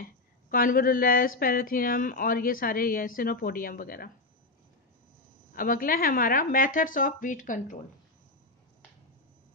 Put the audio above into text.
कॉन्वोलुलस, पैराथियम और ये सारे ये सिनोपोडियम वगैरह। अब अगला है हमारा methods of weed control.